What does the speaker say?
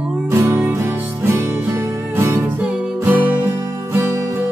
For we're not strangers anymore.